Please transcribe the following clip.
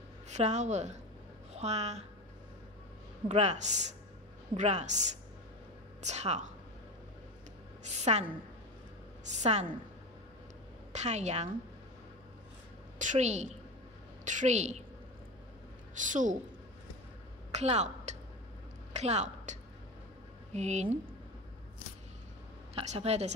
Flower 花， grass grass 草， sun sun 太阳， tree tree 树， cloud cloud 云。好，小朋友等。